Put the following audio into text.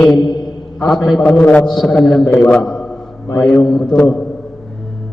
At may panulat sa kanyang baywang. Mayong ito.